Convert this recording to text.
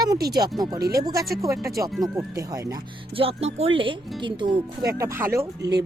মোটামুটি যত্ন করি। লেবু গাছে খুব একটা যত্ন করতে হয় না, যত্ন করলে কিন্তু খুব একটা ভালো লেবু।